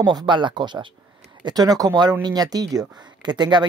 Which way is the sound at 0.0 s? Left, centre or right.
Centre.